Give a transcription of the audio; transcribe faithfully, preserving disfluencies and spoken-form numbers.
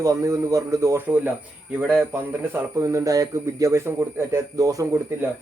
വന്നു എന്ന് പറഞ്ഞിട്ട് ദോഷമില്ല. ഇവിടെ പന്ത്രണ്ട് സർപ്പം നിന്നുണ്ട്, അയാൾക്ക് വിദ്യാഭ്യാസം കൊടു മറ്റേ ദോഷം കൊടുത്തില്ല.